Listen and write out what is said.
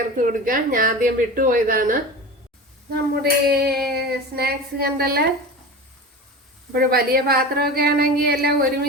ചേർത്ത് കൊടുക്കുക. ഞാൻ ആദ്യം വിട്ടുപോയതാണ്. നമ്മുടെ സ്നാക്സ് കണ്ടല്ലേ? ഇപ്പോൾ വലിയ പാത്രമൊക്കെ ആണെങ്കിൽ എല്ലാം ഒരുമിച്ച്.